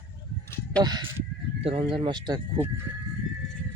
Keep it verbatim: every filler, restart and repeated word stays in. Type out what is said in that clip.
আহ, তো রমজান মাসটা খুব।